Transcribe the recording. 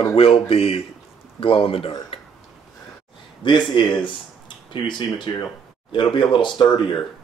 Will be glow in the dark. This is PVC material. It'll be a little sturdier.